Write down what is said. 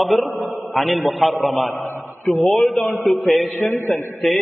Sabr anil muharramat. To hold on to patience and stay